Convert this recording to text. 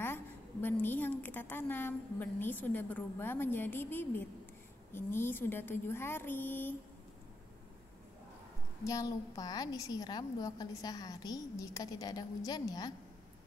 Benih yang kita tanam. Benih sudah berubah menjadi bibit. Ini sudah 7 hari. Jangan lupa disiram 2 kali sehari jika tidak ada hujan ya.